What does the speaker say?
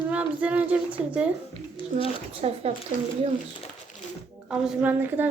Zümra bizden önce bitirdi. Zümra kaç sayfa yaptığımı biliyor musun? Ama Zümra ne kadar